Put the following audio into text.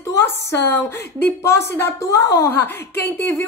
Situação, de posse da tua honra. Quem te viu